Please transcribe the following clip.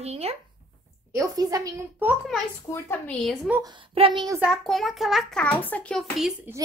Eu fiz a minha um pouco mais curta mesmo, pra mim usar com aquela calça que eu fiz.